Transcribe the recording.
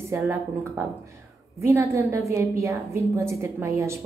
La pou nou kapab vin antre anndan VIP a, vin pran ti tèt maryaj.